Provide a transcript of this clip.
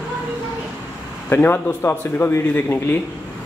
धन्यवाद दोस्तों आप सभी का वीडियो देखने के लिए।